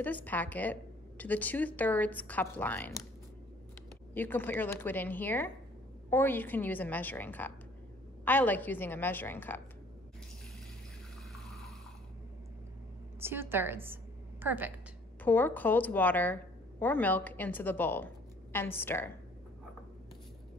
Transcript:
This packet to the 2/3 cup line. You can put your liquid in here, or you can use a measuring cup. I like using a measuring cup. 2/3, perfect. Pour cold water or milk into the bowl and stir.